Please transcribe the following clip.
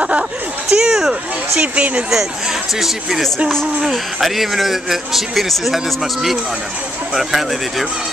Two sheep penises. Two sheep penises. I didn't even know that the sheep penises had this much meat on them, but apparently they do.